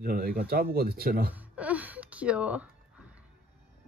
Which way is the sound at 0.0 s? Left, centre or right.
Right.